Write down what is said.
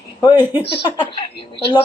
Hoy. This beautiful image. Hala.